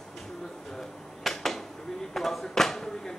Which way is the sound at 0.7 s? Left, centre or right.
Centre.